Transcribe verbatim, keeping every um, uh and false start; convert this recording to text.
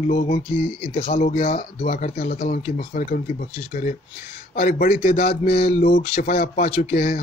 लोगों की इंतकाल हो गया। दुआ करते हैं अल्लाह ताला उनकी मग़फ़िरत करे, उनकी बख्शिश करे। और एक बड़ी तादाद में लोग शफायाब पा चुके हैं।